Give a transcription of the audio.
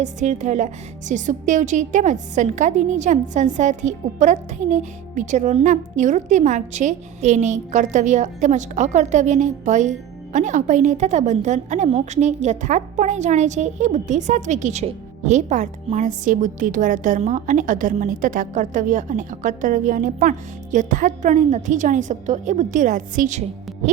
સ્થિર થયેલા શ્રી સુખદેવજી તેમજ સનકાદિની જેમ સંસારથી ઉપરત થઈને વિચરવાનું નામ નિવૃત્તિ માર્ગ છે. તેને કર્તવ્ય તેમજ અકર્તવ્યને, ભય અને અભયને તથા બંધન અને મોક્ષને યથાર્થપણે જાણે છે એ બુદ્ધિ સાત્વિકી છે. હે પાર્થ, માણસ જે બુદ્ધિ દ્વારા ધર્મ અને અધર્મને તથા કર્તવ્ય અને અકર્તવ્યને પણ યથાર્થપણે નથી જાણી શકતો એ બુદ્ધિ રાજસી છે. હે